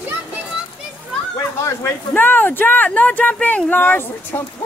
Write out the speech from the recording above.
Jumping off this rock. Wait, Lars, wait for me. No, jump, no jumping, Lars. No, we're jumping.